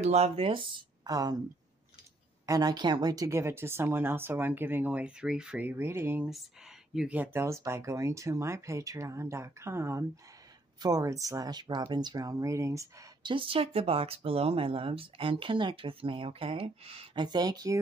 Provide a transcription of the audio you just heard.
Love this. And I can't wait to give it to someone else, so I'm giving away 3 free readings. You get those by going to my patreon.com/robinsrealmreadings. Just check the box below, my loves, and connect with me, okay? I thank you.